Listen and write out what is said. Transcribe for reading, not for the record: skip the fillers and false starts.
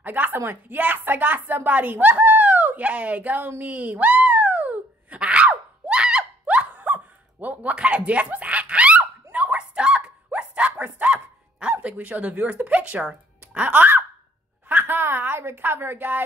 I got someone. Yes, I got somebody. Woohoo! Yay, go me. Woo! Ow! Woo! Woo! What kind of dance was that? Ow! No, we're stuck. We're stuck. We're stuck. I don't think we showed the viewers the picture. Ah! Haha, I recovered, guys.